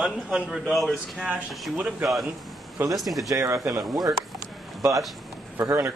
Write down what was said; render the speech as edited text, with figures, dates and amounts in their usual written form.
$100 cash that she would have gotten for listening to JRFM at work, but for her and her